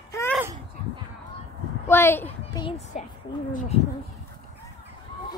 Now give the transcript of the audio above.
Wait. Being sexy.